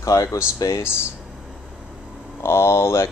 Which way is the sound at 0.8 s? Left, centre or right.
Left.